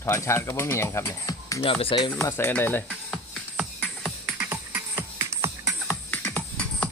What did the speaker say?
ถอดชาร์จก็บ่มีหยังครับเนี่ยย่อไปใส่มาใส่อะไรเลย